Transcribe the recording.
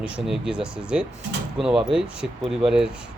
মিশনে এগিয়ে যাচ্ছে যে কোনোভাবেই শেখ পরিবারের।